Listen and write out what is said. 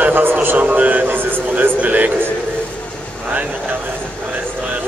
Hast du schon dieses Podest belegt? Nein, ich habe dieses Podest.